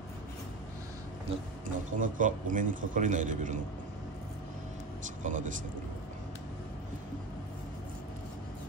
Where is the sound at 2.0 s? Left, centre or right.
Right.